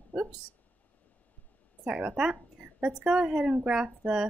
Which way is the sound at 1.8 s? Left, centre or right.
Right.